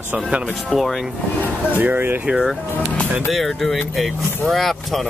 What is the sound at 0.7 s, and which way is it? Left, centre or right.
Speech, centre.